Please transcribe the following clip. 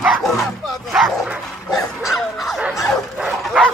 Падла.